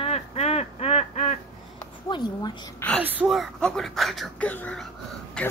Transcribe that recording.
What do you want? I swear I'm gonna cut your gizzard.